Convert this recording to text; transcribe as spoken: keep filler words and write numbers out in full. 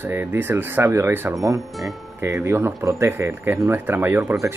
Eh, dice el sabio rey Salomón, eh, que Dios nos protege, que es nuestra mayor protección.